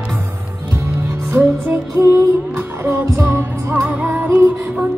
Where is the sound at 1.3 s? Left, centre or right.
Right.